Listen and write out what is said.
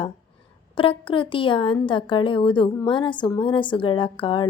ಪ್ರಕೃತಿಯ ಅಂದ ಕಳೆವುದು ಮನಸ್ಸು ಮನಸ್ಸುಗಳ ಕಾಳ.